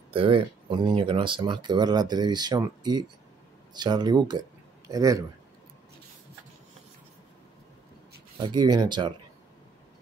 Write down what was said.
TV, un niño que no hace más que ver la televisión, y Charlie Bucket, el héroe. Aquí viene Charlie.